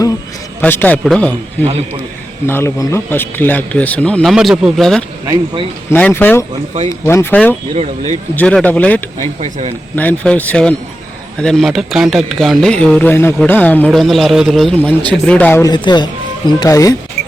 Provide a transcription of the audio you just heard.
First ఇప్పుడు నాలుగు పళ్ళు, first lactation. Number చెప్పు brother. 95. 95. 15. 15. 088. 088. 957. 957. అదనమాట. కాంటాక్ట్ కాండి ఎవరైనా కూడా. 365 రోజులు మంచి బ్రీడ్ ఆవులు అయితే ఉంటాయి.